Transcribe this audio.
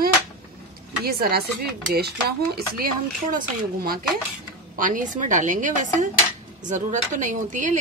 ये ज़रा से भी वेस्ट ना हो, इसलिए हम थोड़ा सा यूँ घुमा के पानी इसमें डालेंगे। वैसे ज़रूरत तो नहीं होती है।